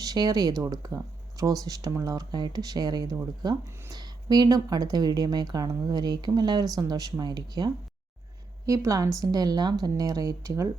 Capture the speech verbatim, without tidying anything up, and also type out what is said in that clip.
Share ചെയ്ത് കൊടുക്കുക. Rose ഇഷ്ടമുള്ളവർക്കായിട്ട് share ചെയ്ത് കൊടുക്കുക. വീണ്ടും അടുത്ത വീഡിയോയുമായി കാണുന്നത് വരേക്കും എല്ലാവരും സന്തോഷമായിരിക്കുക. ഈ പ്ലാന്റ്സിന്റെ എല്ലാം തന്നെ റേറ്റുകൾ.